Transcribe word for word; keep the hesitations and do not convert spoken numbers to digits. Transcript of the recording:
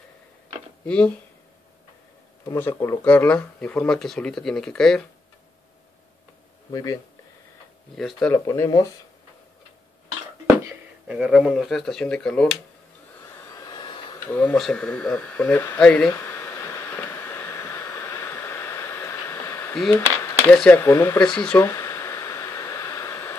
Y vamos a colocarla de forma que solita tiene que caer. Muy bien, ya está, la ponemos. Agarramos nuestra estación de calor, vamos a poner aire y ya sea con un preciso.